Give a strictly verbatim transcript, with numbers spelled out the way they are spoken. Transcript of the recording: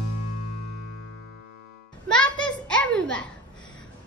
Math is everywhere.